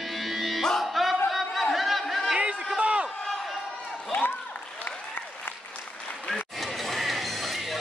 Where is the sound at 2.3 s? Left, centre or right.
Centre.